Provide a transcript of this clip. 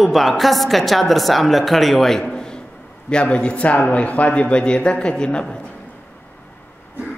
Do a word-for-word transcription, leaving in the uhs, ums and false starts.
باکس که چا درسه عمله کړی وای، بیا به دې څال وای، خوا دې بدېده که دې نه بدې.